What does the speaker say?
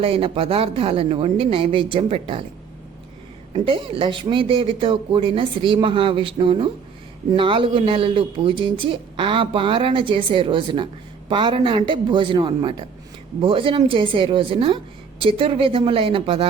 పదార్థాలను వండి నైవేద్యం పెట్టాలి. అంటే లక్ష్మీదేవితో కూడిన శ్రీ మహావిష్ణువును 4 నెలలు పూజించి ఆ పారణ చేసే రోజున, పారణ అంటే భోజనం అన్నమాట, భోజనం చేసే రోజున చతుర్విధములైన